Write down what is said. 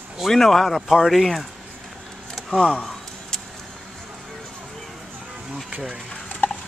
We know how to party. Huh. Okay.